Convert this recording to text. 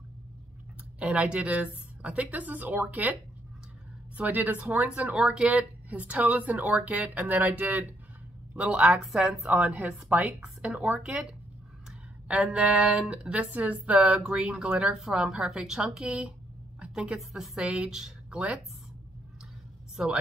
And I did his, I think this is Orchid. So I did his horns in Orchid, his toes in Orchid, and then I did little accents on his spikes in Orchid. And then this is the green glitter from Parfait Chunky. I think it's the Sage Glitz. So I